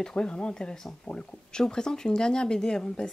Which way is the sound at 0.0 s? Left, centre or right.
Left.